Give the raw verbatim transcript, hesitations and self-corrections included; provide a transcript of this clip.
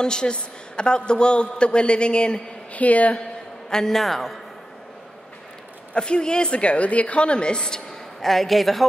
Conscious about the world that we're living in here and now. A few years ago, The Economist uh, gave a whole